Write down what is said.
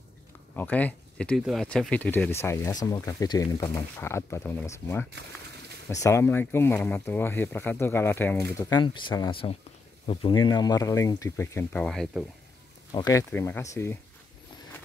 Oke, jadi itu aja video dari saya. Semoga video ini bermanfaat buat teman-teman semua. Wassalamualaikum warahmatullahi wabarakatuh. Kalau ada yang membutuhkan bisa langsung hubungi nomor link di bagian bawah itu. Oke, terima kasih.